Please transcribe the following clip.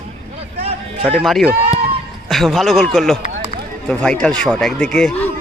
শটে মারিও ভালো গোল করলো। তো ভাইটাল শট একদিকে।